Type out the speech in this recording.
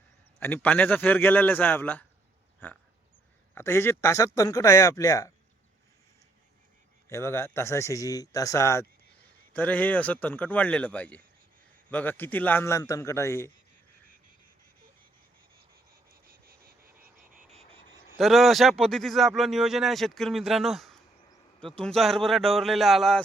आणि पाण्याचा फेर गेलेलाच आहे आपला. हां, आता हे जे तासात तणकट आहे आपल्या, हे बघा तासाशेजी तासात, तर हे असं तणकट वाढलेलं पाहिजे. बघा किती लहान लहान तणकट आहे हे. तर अशा पद्धतीचं आपलं नियोजन आहे शेतकरी मित्रांनो. तर तुमचा हरभरा डवरलेला आला.